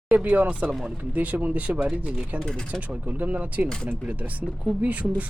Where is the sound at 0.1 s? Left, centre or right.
Right.